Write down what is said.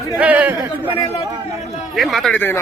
ಏನ್ ಮಾತಾಡಿದೆ ನೀನು?